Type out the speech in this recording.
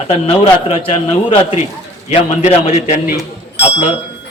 आता नवरात्राच्या 9 रात्री या मंदिरामध्ये त्यांनी आपलं.